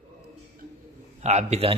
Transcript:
أعبي ثاني.